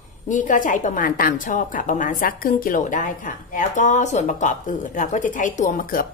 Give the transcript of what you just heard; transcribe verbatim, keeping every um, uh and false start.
นี่ก็ใช้ประมาณตามชอบค่ะ ประมาณสักครึ่งกิโลได้ค่ะ แล้วก็ส่วนประกอบอื่นเราก็จะใช้ตัวมะเขือ